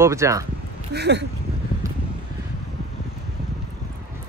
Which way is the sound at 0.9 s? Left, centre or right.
Right.